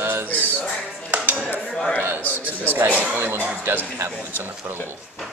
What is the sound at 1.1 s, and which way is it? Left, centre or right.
Dishes, right.